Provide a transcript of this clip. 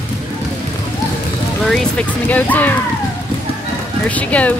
Lurie's fixing to go too. Here she goes.